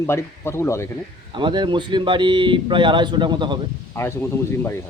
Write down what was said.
বাড়ি কতগুলো হবে এখানে? আমাদের মুসলিম বাড়ি প্রায় 250টার মতো হবে। 250 মতো মুসলিম বাড়ি হবে।